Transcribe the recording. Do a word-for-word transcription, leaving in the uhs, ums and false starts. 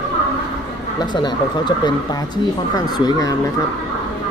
ลักษณะของเขาจะเป็นปลาที่ค่อนข้างสวยงามนะครับ